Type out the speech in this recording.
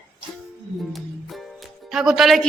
ঠাকুরতলায় কি?